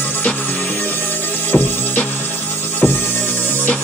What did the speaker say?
(no speech)